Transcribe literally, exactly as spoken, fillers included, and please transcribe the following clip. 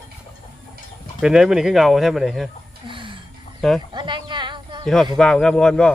เป็นไงมื้อนี้คือเงาแท้มื้อนี้ฮะ ฮะ มันได้งาม คิดฮอดผู้บ่าวงามงอนบ่?